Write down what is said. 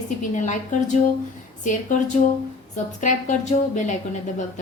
રેસીપીને like કરજો, share કરજો, subscribe કરજો, બેલ આઇકોનને દબાવતા.